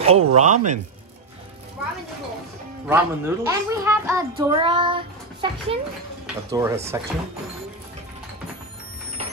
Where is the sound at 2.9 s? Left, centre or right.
Centre.